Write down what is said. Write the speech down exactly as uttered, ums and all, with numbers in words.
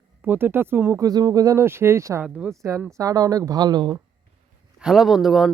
প্রতিটা চুমুকে চুমুকে যেন সেই স্বাদ, বুঝছেন? চাটা অনেক ভালো। হ্যালো বন্ধুগণ।